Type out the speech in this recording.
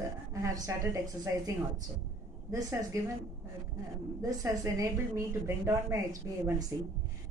I have started exercising also. This has enabled me to bring down my HbA1c.